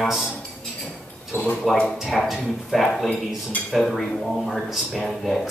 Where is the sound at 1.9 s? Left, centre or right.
Centre.